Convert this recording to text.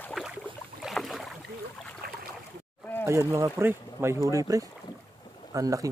Ayan mga pre, may huli pre. Ang laking